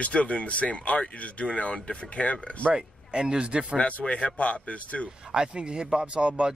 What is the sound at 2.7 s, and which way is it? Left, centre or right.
Speech, right.